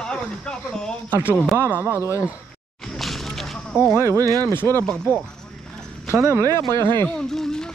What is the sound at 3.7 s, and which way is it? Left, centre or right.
Speech, left.